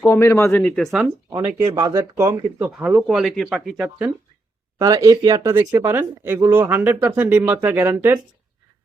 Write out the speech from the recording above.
কমের মাঝে নিতে চান, অনেকের বাজেট কম কিন্তু ভালো কোয়ালিটির পাখি চাচ্ছেন, তারা এই পেয়ারটা দেখতে পারেন। এগুলো 100% ডিম বাচ্চা গ্যারান্টেড।